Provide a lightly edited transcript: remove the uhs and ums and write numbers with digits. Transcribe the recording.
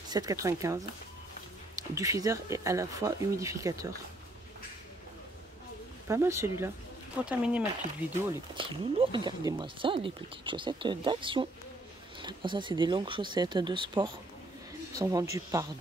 7,95. Diffuseur et à la fois humidificateur. Pas mal celui-là. Pour terminer ma petite vidéo, les petits loulous, regardez-moi ça, les petites chaussettes d'Action. Ah, ça, c'est des longues chaussettes de sport. Elles sont vendues par